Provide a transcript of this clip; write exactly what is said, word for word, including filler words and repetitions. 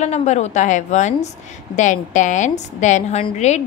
Number होता है ones, then tens, then hundred.